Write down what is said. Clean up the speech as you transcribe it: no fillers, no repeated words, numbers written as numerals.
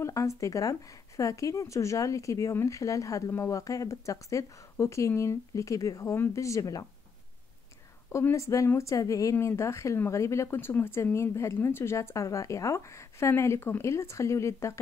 والانستغرام. فكاينين تجار اللي كيبيعوا من خلال هاد المواقع بالتقسيط، وكاينين اللي كيبيعوهم بالجملة. وبالنسبة للمتابعين من داخل المغرب، الا كنتم مهتمين بهذه المنتوجات الرائعة فما عليكم الا تخليوا لي.